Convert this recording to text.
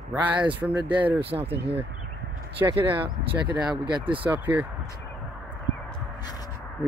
Rise from the dead or something here. Check it out. Check it out. We got this up here. We